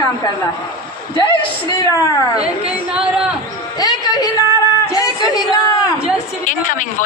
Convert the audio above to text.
काम करना है। जय श्री राम। एक ही नारा, एक ही नारा, एक ही नाम। जय श्री राम। Incoming.